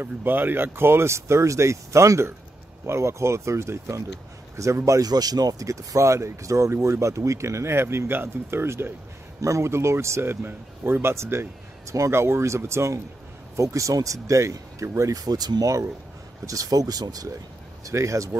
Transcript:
Everybody, I call this Thursday Thunder. Why do I call it Thursday Thunder? Because everybody's rushing off to get to Friday because they're already worried about the weekend and they haven't even gotten through Thursday. Remember what the Lord said, man. Worry about today. Tomorrow got worries of its own. Focus on today. Get ready for tomorrow. But just focus on today. Today has worries.